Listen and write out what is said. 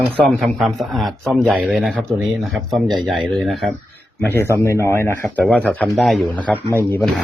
ต้องซ่อมทำความสะอาดซ่อมใหญ่เลยนะครับ ตัวนี้นะครับ ซ่อมใหญ่ ๆ เลยนะครับ ไม่ใช่ซ่อมน้อยๆนะครับ แต่ว่าถ้าทำได้อยู่นะครับ ไม่มีปัญหา